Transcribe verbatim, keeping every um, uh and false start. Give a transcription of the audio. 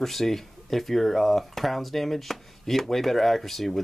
Accuracy, if your uh, crown's damaged, you get way better accuracy with.